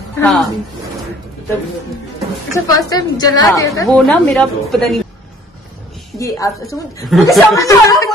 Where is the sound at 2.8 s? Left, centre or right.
Centre.